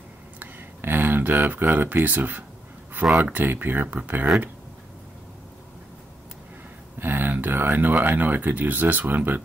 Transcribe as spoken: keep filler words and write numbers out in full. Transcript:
And uh, I've got a piece of frog tape here prepared. And uh, I know I know I could use this one, but